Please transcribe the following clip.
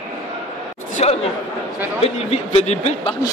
50 Euro. Wenn die ein Bild machen,